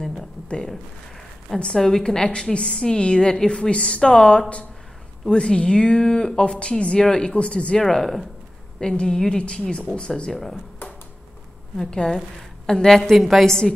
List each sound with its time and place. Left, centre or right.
0.0 s a sound: centre
1.6 s a woman's voice: centre
7.3 s a woman's voice: left
7.8 s a woman's voice: centre
10.3 s a woman's voice: centre
11.7 s a woman's voice: centre
13.1 s a woman's voice: centre